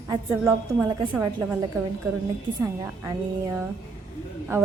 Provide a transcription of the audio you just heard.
आजचा ब्लॉग तुम्हाला कसा वाटला मला कमेंट करून नक्की सांगा आणि.